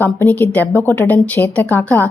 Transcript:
కంపెనీకి దెబ్బ కొట్టడం చేతకాక.